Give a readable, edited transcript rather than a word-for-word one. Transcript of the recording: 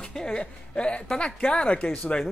Tá na cara que é isso daí.